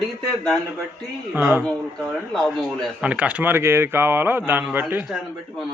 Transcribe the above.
అడిగితే దాన్ని బట్టి లావు మవ్వులు కావాలంటే లావు మవ్వులు వేస్తాం. అంటే కస్టమర్కి ఏది కావాలో దాన్ని బట్టి. ఇష్టాన్ని బట్టి మనం.